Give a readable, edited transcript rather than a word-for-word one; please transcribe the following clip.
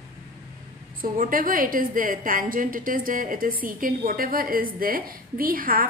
So whatever it is there, tangent it is there, it is secant, whatever is there, we have